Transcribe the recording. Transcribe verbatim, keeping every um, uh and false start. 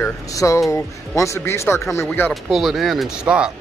So once the bees start coming, we gotta pull it in and stop.